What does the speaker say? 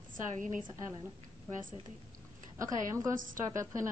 Sorry, you need some eyeliner. Where I said that. Okay, I'm going to start by putting